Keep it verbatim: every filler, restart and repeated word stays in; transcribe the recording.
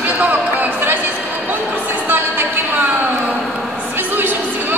Венок всероссийского конкурса и стали таким связующим звеном.